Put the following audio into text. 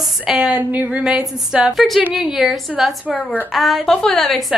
And new roommates and stuff for junior year, so that's where we're at. Hopefully that makes sense.